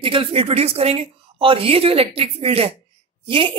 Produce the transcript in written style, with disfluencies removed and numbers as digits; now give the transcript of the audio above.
Electrical field produce करेंगे और ये जो इलेक्ट्रिक फील्ड है ये।